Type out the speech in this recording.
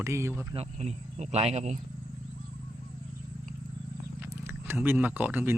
ดีอยู่ครับพี่น้อง มื้อนี้นกหลายครับผม ทั้งบินมาเกาะ ทั้งบิน